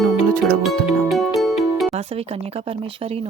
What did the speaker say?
నోములు చూడబోతున్నాము. వాసవి కన్యకా పరమేశ్వరి.